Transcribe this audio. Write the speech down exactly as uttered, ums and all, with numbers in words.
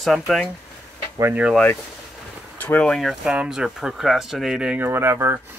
Something when you're like twiddling your thumbs or procrastinating or whatever.